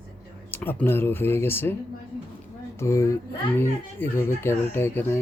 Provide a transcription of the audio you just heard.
আপনার হয়ে গেছে। তো আমি এভাবে কেবলটা এখানে।